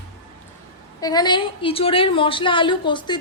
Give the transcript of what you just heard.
এখানে ইঁচড়ের মশলা আলু কষতে।